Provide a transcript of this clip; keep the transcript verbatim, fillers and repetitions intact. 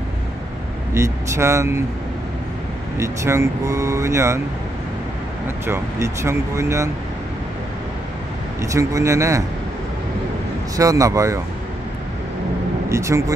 이천, 이천구 년 맞죠? 이천구 년, 이천구 년에 세웠나봐요. 이천구